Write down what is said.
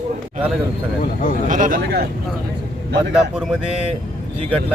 झालं का तुमचं सगळ्यांना? बदलापूरमध्ये जी घटना.